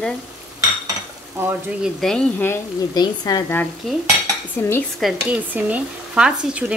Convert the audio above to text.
और जो ये दही है, ये दही सारा डाल के इसे मिक्स करके इसे मैं फास्ट ही चूल्हे।